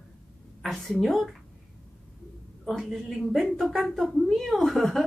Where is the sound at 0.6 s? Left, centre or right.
Centre.